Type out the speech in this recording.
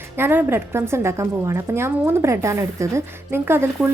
ഞാനൊരു bread crumbs ഉണ്ടാക്കാൻ പോവുകയാണ്. അപ്പോൾ ഞാൻ 3 ബ്രെഡാണ് എടുത്തത്. നിങ്ങൾക്ക് അതിൽ കൂടുതൽ